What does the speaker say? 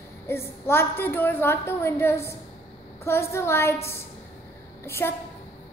Is lock the doors, lock the windows, close the lights, shut.